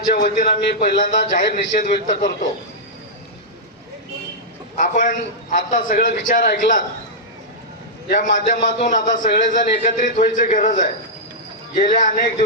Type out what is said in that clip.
वतीनं मी पहिल्यांदा जाहीर निषेध व्यक्त करतो. आपण आता सगळं विचार ऐकलात, या माध्यमातून आता सगळेजण एकत्रित व्हायची गरज आहे. गेल्या अनेक.